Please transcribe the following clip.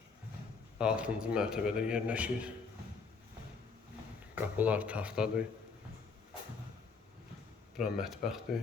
6-cı mərtəbədə yerləşir. Qapılar taxtadır. Bura mətbəxdir.